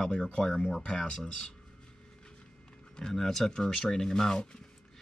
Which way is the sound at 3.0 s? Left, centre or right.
Centre.